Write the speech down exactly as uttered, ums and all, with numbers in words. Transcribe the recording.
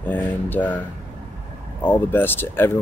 And uh, all the best to everyone.